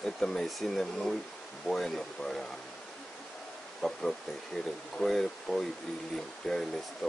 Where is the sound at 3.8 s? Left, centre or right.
Centre.